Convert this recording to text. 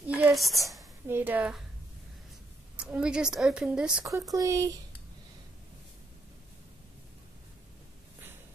You just need a... Let me just open this quickly.